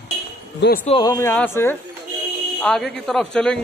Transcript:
दोस्तों हम यहाँ से आगे की तरफ चलेंगे।